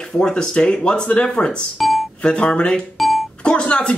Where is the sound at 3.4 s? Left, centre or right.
Left.